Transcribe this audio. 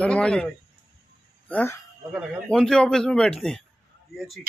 शर्मा जी। हाँ? कौन से ऑफिस में बैठते हैं?